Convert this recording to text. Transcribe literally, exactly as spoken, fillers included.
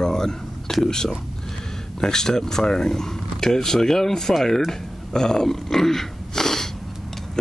On too. So next step, firing them. Okay, so I got them fired. Um,